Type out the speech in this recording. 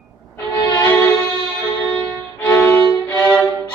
(no speech)